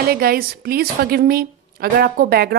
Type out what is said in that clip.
Guys, please forgive me अगर आपको background.